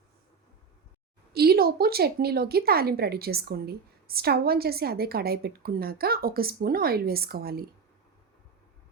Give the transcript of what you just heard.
ఈలోపు చట్నీలోకి తాలింపు రెడీ చేసుకోండి. స్టవ్ ఆన్ చేసి అదే కడాయి పెట్టుకున్నాక ఒక స్పూన్ ఆయిల్ వేసుకోవాలి.